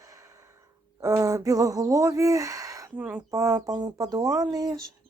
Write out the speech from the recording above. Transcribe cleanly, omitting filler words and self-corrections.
Білоголові, падуани.